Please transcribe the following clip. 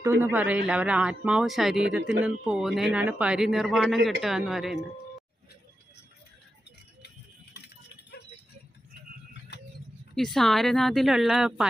എന്ന് പറയില്ല, അവരുടെ ആത്മാവ് ശരീരത്തിൽ നിന്ന് പോകുന്നതിനാണ് പരിനിർവാണം കിട്ടുക എന്ന് പറയുന്നത്. ഈ സാരനാഥിലുള്ള